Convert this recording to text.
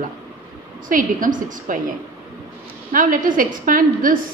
So it becomes 6 pi I. Now let us expand this.